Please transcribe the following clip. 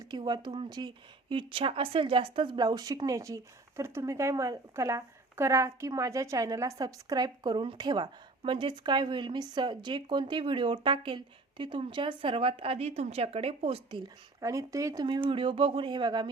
किंवा तुमची इच्छा असेल जास्तच ब्लाऊज शिकण्याची, तर तुम्ही काय करा की माझ्या चॅनलला सबस्क्राईब करून ठेवा. म्हणजेच काय होईल, मी जे कोणते व्हिडिओ टाकेल ते तुमच्या सर्वात आधी तुमच्याकडे पोचतील आणि ते तुम्ही व्हिडिओ बघून, हे बघा. मी.